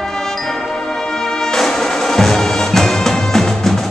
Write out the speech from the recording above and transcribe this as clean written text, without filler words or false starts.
(no speech)